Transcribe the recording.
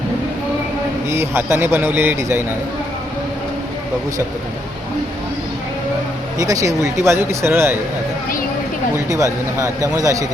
ही हाताने बनवलेली डिझाईन आहे, बघू शकता तुम्ही. ही कशी आहे, उलटी बाजू की सरळ आहे आता? नाही, उलटी बाजू. उलटी बाजू ना, हां, त्यामुळेच अशी.